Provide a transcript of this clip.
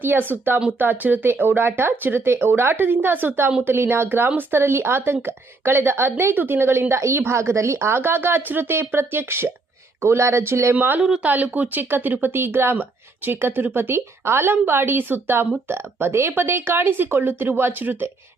ಸುತ್ತಮುತ್ತ ಚಿರತೆ ಓಡಾಟ. ಚಿರತೆ ಓಡಾಟದಿಂದ ಸುತ್ತಮುತ್ತಲಿನ ಗ್ರಾಮಸ್ಥರಲ್ಲಿ ಆತಂಕ. ಕಳೆದ 15 ದಿನಗಳಿಂದ ಈ ಭಾಗದಲ್ಲಿ ಆಗಾಗ ಚಿರತೆ ಪ್ರತ್ಯಕ್ಷ. ಕೋಲಾರ ಜಿಲ್ಲೆ ಮಾಲೂರು ತಾಲೂಕು ಚಿಕ್ಕ ತಿರುಪತಿ ಗ್ರಾಮ, ಚಿಕ್ಕ ತಿರುಪತಿ ಆಲಂಬಾಡಿ ಸುತ್ತಮುತ್ತ ಪದೇ ಪದೇ ಕಾಣಿಸಿಕೊಳ್ಳುತ್ತಿರುವ ಚಿರತೆ.